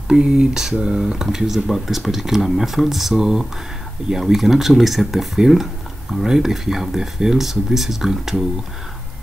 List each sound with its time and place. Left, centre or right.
0.1 s speech: centre